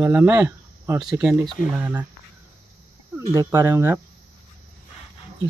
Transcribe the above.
वाला में और सेकेंड इसमें लगाना है। देख पा रहे होंगे आप।